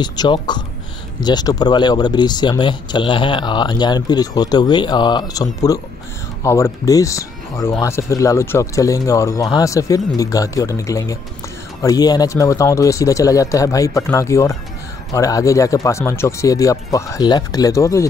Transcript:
इस चौक जस्ट ऊपर वाले ओवरब्रिज से हमें चलना है अंजानपीर होते हुए सोनपुर ओवरब्रिज, और वहाँ से फिर लालू चौक चलेंगे और वहाँ से फिर दीघा की ओर निकलेंगे। और ये NH मैं बताऊँ तो ये सीधा चला जाता है भाई पटना की ओर, और आगे जाके पासवान चौक से यदि आप लेफ्ट लेते हो तो।